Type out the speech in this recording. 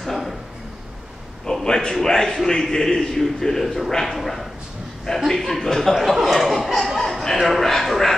Cover. But what you actually did is you did it as a wraparound. That picture goes back. And a wraparound.